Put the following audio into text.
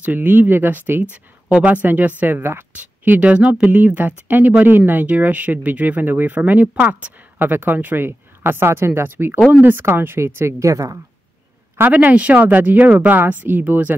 To leave Lagos State, Obasanjo said that he does not believe that anybody in Nigeria should be driven away from any part of a country, asserting that we own this country together. Having ensured that the Yorubas, Igbos and